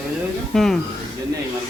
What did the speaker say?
হুম। এই জন্য এই মাল।